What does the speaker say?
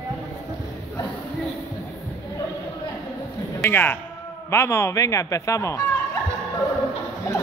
Venga, vamos, venga, empezamos.